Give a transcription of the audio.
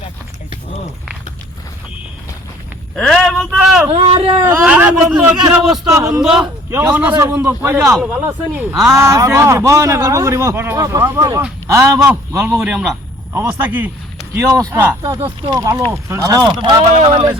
এ বন্ধু, আরে বন্ধু, কি অবস্থা বন্ধু? কেমন আছো বন্ধু? কই যাও? ভালো আছো নি? হ্যাঁ, আছে, আছে, বল না, গল্প করি, বল। হ্যাঁ, বল, গল্প করি আমরা। অবস্থা কি? কি অবস্থা? দোস্ত ভালো। ভালো। ভালো।